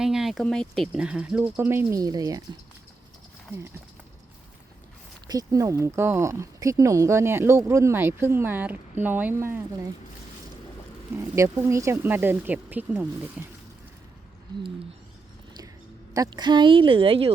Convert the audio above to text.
ง่ายๆก็ไม่ติดนะคะ ลูกก็ไม่มีเลยอะ เนี่ย พริกหนุ่มก็เนี่ยลูกรุ่นใหม่เพิ่งมาน้อยมากเลย เดี๋ยวพรุ่งนี้จะมาเดินเก็บพริกหนุ่มเลยค่ะ ตะไคร้เหลืออยู่